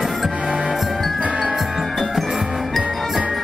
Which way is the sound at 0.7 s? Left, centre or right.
Centre.